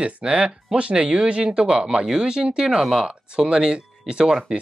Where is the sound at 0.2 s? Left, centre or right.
Centre.